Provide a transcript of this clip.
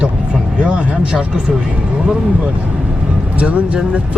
Olsun diyor hem şarkı söyleyeyim diyor. Olur mu böyle? Canın cennette.